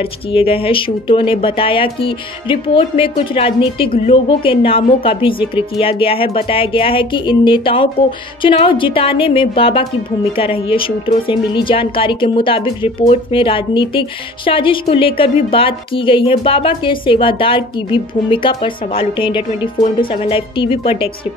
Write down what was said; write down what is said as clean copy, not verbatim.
दर्ज किए गए हैं। सूत्रों ने बताया कि रिपोर्ट में कुछ राजनीतिक लोगों के नामों का भी जिक्र किया गया है। बताया गया है कि इन नेताओं को चुनाव जिताने में बाबा की भूमिका रही है। सूत्रों से मिली जानकारी के मुताबिक रिपोर्ट में राजनीतिक साजिश को लेकर भी बात की गई है। बाबा के सेवादार की भी भूमिका पर सवाल उठे। इंडिया 24x7 live TV पर डेस्क।